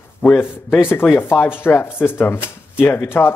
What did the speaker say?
With basically a 5-strap system. You have your top